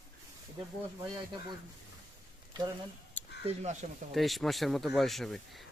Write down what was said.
এটা বয়স ভাইয়া, এটা বয়স ধরে নেন 23 মাসের মতো হবে। 23 মাসের মতো বয়স হবে।